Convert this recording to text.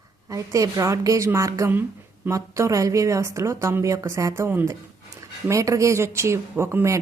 అయితే broad gauge మార్గం మొత్తం రైల్వే వ్యవస్థలో 91% ఉంది. మీటర్ గేజ్ వచ్చి ఒక